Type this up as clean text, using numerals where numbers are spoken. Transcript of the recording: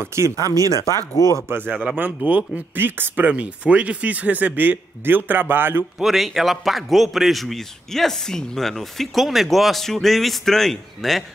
Aqui, a mina pagou, rapaziada. Ela mandou um Pix pra mim. Foi difícil receber, deu trabalho, porém ela pagou o prejuízo. E assim, mano, ficou um negócio meio estranho, né?